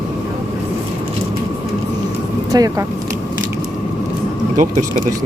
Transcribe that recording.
Це яка? Докторська.